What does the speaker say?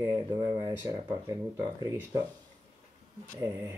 Che doveva essere appartenuto a Cristo.